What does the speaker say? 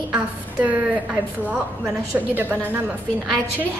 After I vlog, when I showed you the banana muffin, I actually